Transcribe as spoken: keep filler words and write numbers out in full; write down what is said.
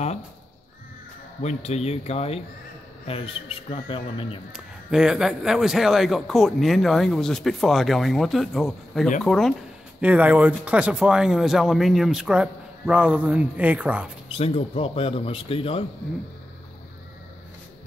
Went to U K as scrap aluminium. Yeah, that, that was how they got caught in the end. I think it was a Spitfire going, wasn't it? Or they got Yep. caught on? Yeah, they were classifying them as aluminium scrap rather than aircraft. Single prop out of Mosquito. Mm.